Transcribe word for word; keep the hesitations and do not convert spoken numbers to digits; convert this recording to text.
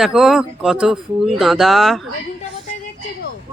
দেখো কত ফুল গাঁদা।